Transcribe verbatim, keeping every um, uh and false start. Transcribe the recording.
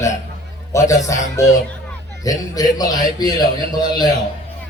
แหละว่าจะสร้างโบสถ์เห็นเห็นมาหลายปีแล้วยังบ่ทันแล้ว